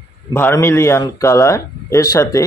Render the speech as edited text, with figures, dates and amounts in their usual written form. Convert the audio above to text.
Vermilion colour এর সাথে।